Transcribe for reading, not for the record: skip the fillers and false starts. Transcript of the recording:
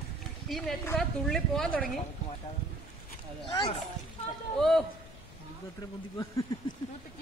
ഈ നെറ്റ് തുള്ളി പോവാൻ തുടങ്ങി. ഓ.